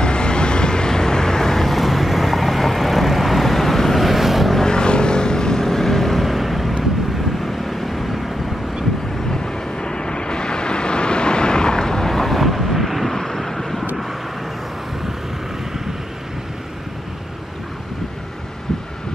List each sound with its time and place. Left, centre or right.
0.0 s vehicle: left
1.7 s vehicle: centre
4.0 s vehicle: centre
4.6 s vehicle: left; by 6.2 s centre
6.2 s vehicle: centre
9.8 s vehicle: left
12.1 s vehicle: centre
13.1 s vehicle: centre